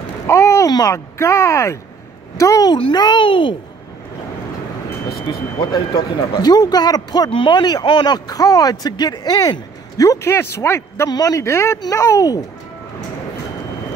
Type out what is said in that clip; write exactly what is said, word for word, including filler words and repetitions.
Oh my God. Dude, no. Excuse me, what are you talking about? You gotta put money on a card to get in. You can't swipe the money there. No.